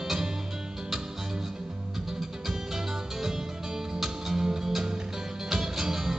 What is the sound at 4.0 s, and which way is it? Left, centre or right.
Music, centre.